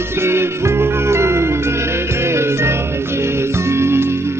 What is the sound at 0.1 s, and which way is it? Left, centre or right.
Music, right.